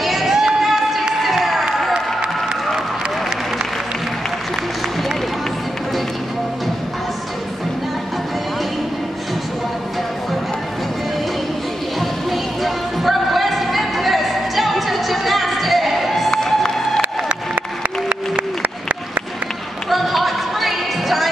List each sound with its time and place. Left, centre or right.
0.0 s a sound: centre
0.6 s run: centre
1.2 s crowd: centre
12.0 s music: centre
16.3 s music: centre
17.0 s applause: right
19.9 s music: centre